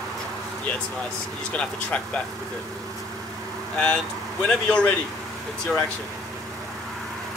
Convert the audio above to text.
Yeah, it's nice. You're just gonna have to track back with it. And whenever you're ready, it's your action.